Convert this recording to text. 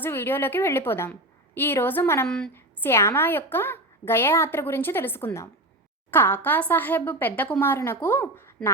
వీడియోలోకి వెళ్ళిపోదాం. ఈరోజు మనం శ్యామ యొక్క గయయాత్ర గురించి తెలుసుకుందాం. కాకాసాహెబ్ పెద్ద కుమారునకు.